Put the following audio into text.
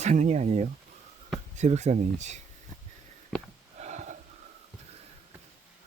산행이 아니에요. 새벽 산행이지.